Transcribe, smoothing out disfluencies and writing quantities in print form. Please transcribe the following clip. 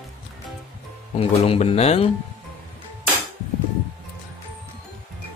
Menggulung benang.